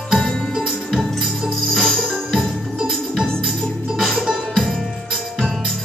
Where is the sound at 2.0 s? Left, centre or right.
Centre.